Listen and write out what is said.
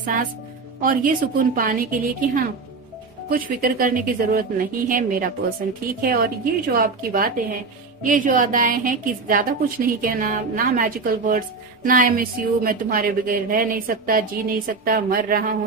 सांस और ये सुकून पाने के लिए कि हाँ, कुछ फिक्र करने की जरूरत नहीं है, मेरा पर्सन ठीक है। और ये जो आपकी बातें हैं, ये जो अदाएं हैं कि ज्यादा कुछ नहीं कहना, ना मैजिकल वर्ड्स, ना I miss you, मैं तुम्हारे बगैर रह नहीं सकता, जी नहीं सकता, मर रहा हूँ।